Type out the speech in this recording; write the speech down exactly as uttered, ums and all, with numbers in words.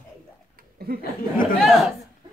Exactly. Girls!